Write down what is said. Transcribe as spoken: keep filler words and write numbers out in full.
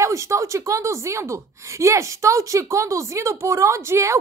Eu estou te conduzindo. E estou te conduzindo por onde eu